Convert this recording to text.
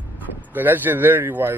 But that's just literally why.